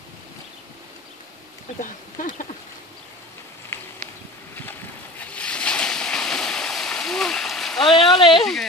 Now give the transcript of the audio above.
Ole, ole.